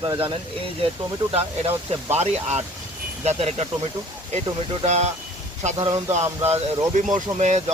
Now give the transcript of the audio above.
আপনারা জানেন এই যে টমেটোটা, এটা হচ্ছে বাড়ি 8 জাতের একটা টমেটো। এই টমেটোটা সাধারণত আমরা রবি মৌসুমে।